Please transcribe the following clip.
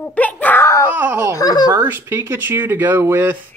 Oh, reverse Pikachu to go with.